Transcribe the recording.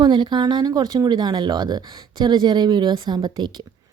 കാണാനും കുറച്ചും കൂടി ഇതാണല്ലോ അത്, ചെറിയ ചെറിയ വീഡിയോസ് ആകുമ്പോഴത്തേക്കും.